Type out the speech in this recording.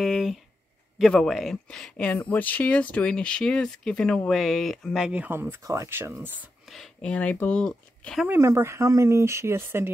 Giveaway. And what she is doing is she is giving away Maggie Holmes collections. And I can't remember how many she is sending.